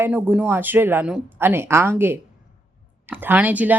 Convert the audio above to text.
નો ગુનો આચરેલાનું અને આ અંગે થાણે જિલ્લા.